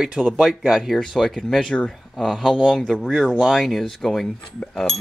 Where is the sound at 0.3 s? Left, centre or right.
Centre.